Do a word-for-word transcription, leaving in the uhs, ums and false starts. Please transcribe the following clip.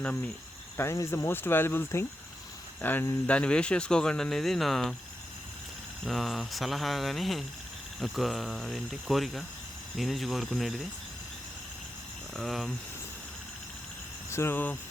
నమ్మి. Time is the most valuable thing and దాన్ని waste చేసుకోకండి అనేది నా నా సలహా కానీ ఒక అదేంటి కోరిక, మీ నుంచి కోరుకునేది. సో.